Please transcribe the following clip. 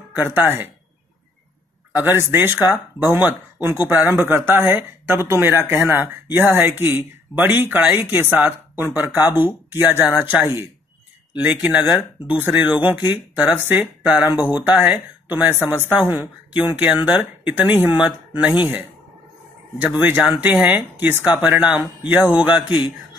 करता है। अगर इस देश का बहुमत उनको प्रारंभ करता है, तब तो मेरा कहना यह है कि बड़ी कड़ाई के साथ उन पर काबू किया जाना चाहिए। लेकिन अगर दूसरे लोगों की तरफ से प्रारंभ होता है तो मैं समझता हूं कि उनके अंदर इतनी हिम्मत नहीं है। जब वे जानते हैं कि इसका परिणाम यह होगा कि।